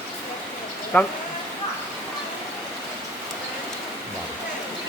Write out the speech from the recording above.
ต้อง